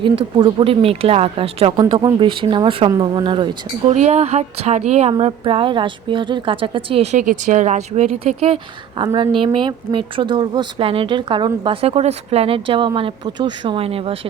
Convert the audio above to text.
কিন্তু পুরোপুরি মেঘলা আকাশ, যখন তখন বৃষ্টি নামার সম্ভাবনা রয়েছে। গড়িয়াহাট ছাড়িয়ে আমরা প্রায় রাসবিহারীর কাছাকাছি এসে গেছি। আর রাসবিহারী থেকে আমরা নেমে মেট্রো ধরবো এসপ্ল্যানেডের, কারণ বাসে করে এসপ্ল্যানেড যাওয়া মানে প্রচুর সময় নেওয়া।